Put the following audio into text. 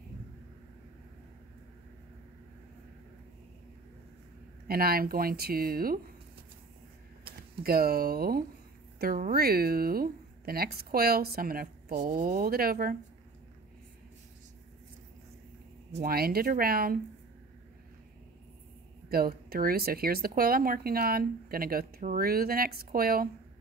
And I'm going to go through the next coil. So I'm going to fold it over, wind it around, go through. So here's the coil I'm working on. I'm going to go through the next coil.